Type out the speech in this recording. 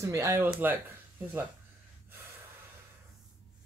To me, I was like, he was like.